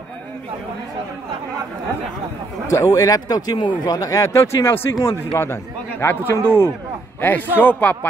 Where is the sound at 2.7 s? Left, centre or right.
Left.